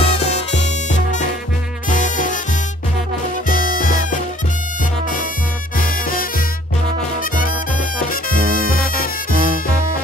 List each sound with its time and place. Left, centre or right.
0.0 s music: centre
3.4 s music: left
5.8 s music: left
8.0 s music: left